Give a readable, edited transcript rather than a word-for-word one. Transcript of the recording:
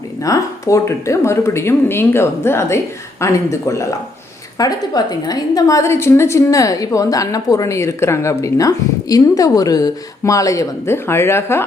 அப்படின்னா போட்டுட்டு மறுபடியும் நீங்கள் வந்து அதை அணிந்து கொள்ளலாம். அடுத்து பார்த்தீங்கன்னா இந்த மாதிரி சின்ன சின்ன இப்போ வந்து அன்னபூரணி இருக்கிறாங்க அப்படின்னா இந்த ஒரு மாலையை வந்து அழகாக